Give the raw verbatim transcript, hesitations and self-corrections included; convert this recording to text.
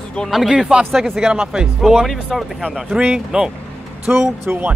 I'm gonna give you five seconds to get on my face. Four, Bro, don't even start with the countdown. Three, No. two, Two, one.